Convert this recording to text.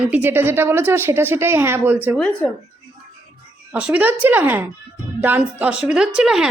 Aunty যেটা যেটা বলেছে ও সেটা সেটাই হ্যাঁ বলছে, বুঝেছো? অসুবিধা হচ্ছিল? হ্যাঁ। ডান্স অসুবিধা হচ্ছিল? হ্যাঁ।